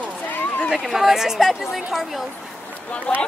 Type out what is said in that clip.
Antes de que me Come on, let's just regañen. practice doing cartwheels. What?